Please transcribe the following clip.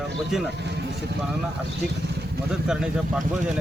वतीनं निश्चितपणानं आर्थिक मदत करण्याच्या पाठबळ देण्यात.